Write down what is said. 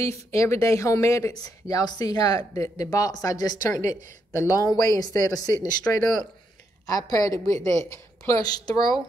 Everyday Homedics. Y'all see how the box, I just turned it the long way instead of sitting it straight up. I paired it with that plush throw.